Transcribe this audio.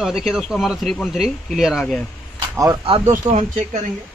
देखिए दोस्तों हमारा 3.3 क्लियर आ गया है। और अब दोस्तों हम चेक करेंगे।